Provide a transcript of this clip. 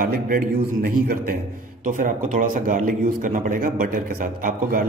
Garlic bread use नहीं करते हैं तो फिर आपको थोड़ा सा गार्लिक यूज़ करना पड़ेगा बटर के साथ। आपको गार्लिक।